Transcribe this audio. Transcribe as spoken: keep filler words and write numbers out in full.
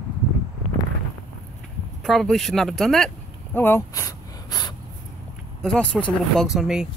Probably should not have done that. Oh well. There's all sorts of little bugs on me.